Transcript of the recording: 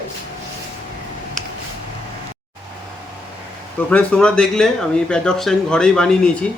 তো ফ্রেন্ডস, তোমরা দেখলে আমি প্যাজক্সাইন ঘরেই বানিয়ে নিয়েছি।